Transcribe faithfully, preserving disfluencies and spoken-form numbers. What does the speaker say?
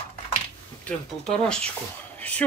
Тен полторашечку. Все.